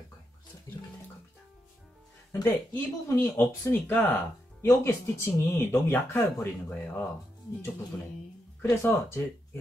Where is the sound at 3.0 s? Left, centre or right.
Left.